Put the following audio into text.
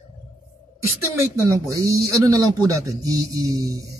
Estimate na lang po, ano na lang po natin,